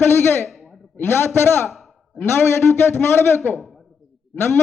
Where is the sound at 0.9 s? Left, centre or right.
Left.